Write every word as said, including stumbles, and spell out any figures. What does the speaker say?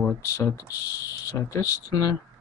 Соответственно,